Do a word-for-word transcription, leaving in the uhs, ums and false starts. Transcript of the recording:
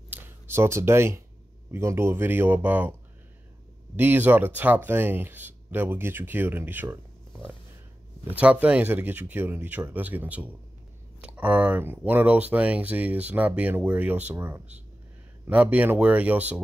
So today, we're gonna do a video about these are the top things that will get you killed in Detroit. Right? The top things that will get you killed in Detroit. Let's get into it. All right, one of those things is not being aware of your surroundings. Not being aware of your surroundings.